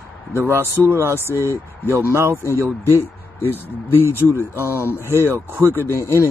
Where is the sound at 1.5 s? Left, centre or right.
Right.